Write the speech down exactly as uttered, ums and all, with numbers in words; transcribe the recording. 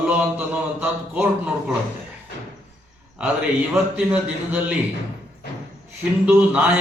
ಅಲ್ಲೋ ಅಂತನ್ನುವಂಥದ್ದು ಕೋರ್ಟ್ ನೋಡ್ಕೊಳ್ಳುತ್ತೆ. ಆದರೆ ಇವತ್ತಿನ ದಿನದಲ್ಲಿ ಹಿಂದೂ ನಾಯಕ.